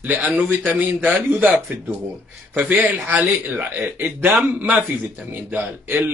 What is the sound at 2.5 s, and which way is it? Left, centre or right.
A man's voice, right.